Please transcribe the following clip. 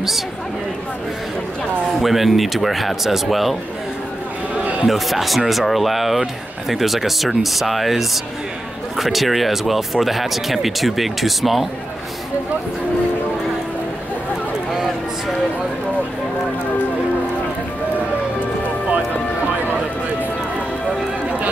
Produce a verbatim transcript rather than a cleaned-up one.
Women need to wear hats as well. No fasteners are allowed. I think there's like a certain size criteria as well for the hats. It can't be too big, too small.